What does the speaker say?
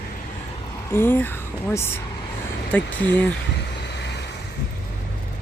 І ось такі.